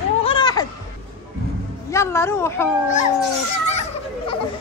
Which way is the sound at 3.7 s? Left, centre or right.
Left.